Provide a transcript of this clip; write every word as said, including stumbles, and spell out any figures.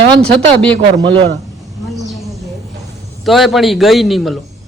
આમ છતાં બે એક વાર મળવાના તોય પણ એ ગઈ નહીં મળો.